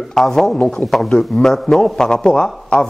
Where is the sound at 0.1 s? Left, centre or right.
Centre.